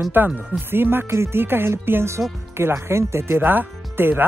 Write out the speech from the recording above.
Comentando. Encima criticas el pienso que la gente te da.